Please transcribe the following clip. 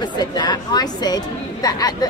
Said that. I said that at the